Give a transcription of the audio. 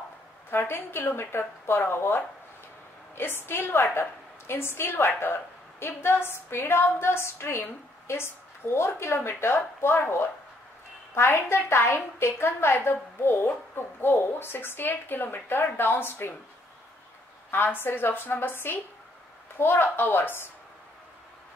13 km per hour is still water. In still water, if the speed of the stream is 4 km per hour, find the time taken by the boat to go 68 km downstream. Answer is option number C, 4 hours.